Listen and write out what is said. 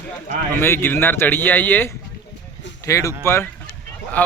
અમે ગિરનાર ચડી આવીએ ઠેઠ ઉપર.